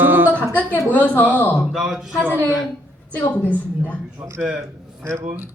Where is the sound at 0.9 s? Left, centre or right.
Left.